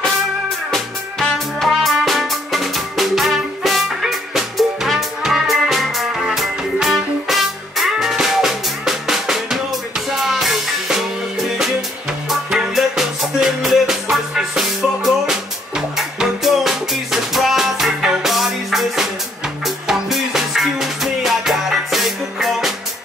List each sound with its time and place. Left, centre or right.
0.7 s music: centre